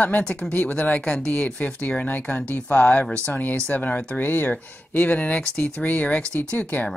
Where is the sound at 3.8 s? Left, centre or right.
Left.